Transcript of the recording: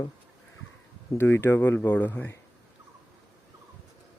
দুই ডবল বড় হয়।